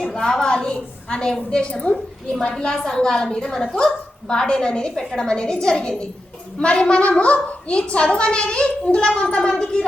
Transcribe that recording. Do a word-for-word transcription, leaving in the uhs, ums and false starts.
రావాలి అనే ఉద్దేశము ఈ మహిళా సంఘాల మీద మనకు బాడేన్ అనేది పెట్టడం అనేది జరిగింది. మరి మనము ఈ చదువు అనేది ఇందులో కొంతమందికి.